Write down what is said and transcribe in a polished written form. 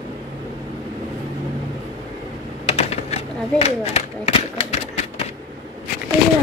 അത് ഈ ഭാഗത്ത് വെച്ച് കൊടുക്കാം. ഇത്.